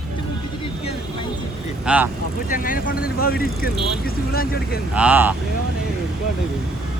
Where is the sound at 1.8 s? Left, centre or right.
Centre.